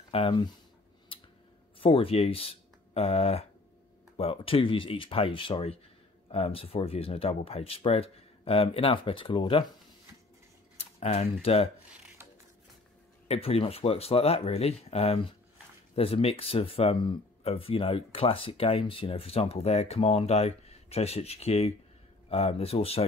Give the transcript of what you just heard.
Four reviews, well, two reviews each page, sorry. So four reviews and a double page spread in alphabetical order. And it pretty much works like that, really. There's a mix of you know, classic games, you know, for example, there, Commando, Trace HQ. There's also